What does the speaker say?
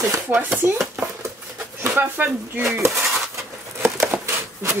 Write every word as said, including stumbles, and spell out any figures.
Cette fois-ci, je suis pas fan du, du